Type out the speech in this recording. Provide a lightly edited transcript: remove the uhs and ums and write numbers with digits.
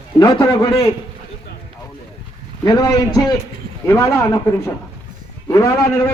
నూతన గుడి నిర్వహించి ఇవాళ ఒక్క నిమిషం ఇవాళ.